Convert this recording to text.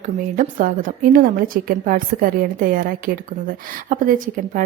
വീണ്ടും സ്വാഗതം. ഇന്ന് നമ്മൾ ചിക്കൻ പാർട്സ് കറിയാണ് തയ്യാറാക്കിയെടുക്കുന്നത്. അപ്പോൾ ഇത് ചിക്കൻ പാർട്സ്.